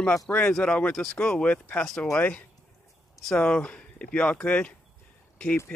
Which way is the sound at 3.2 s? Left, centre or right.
Centre.